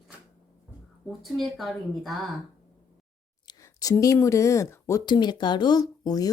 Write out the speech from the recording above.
오트밀 가루입니다. 준비물은 오트밀가루, 우유,